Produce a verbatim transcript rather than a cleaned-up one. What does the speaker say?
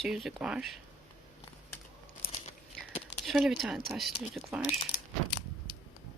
Yüzük var. Şöyle bir tane taşlı yüzük var.